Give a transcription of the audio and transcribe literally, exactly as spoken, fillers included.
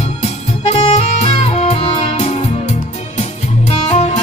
(no speech)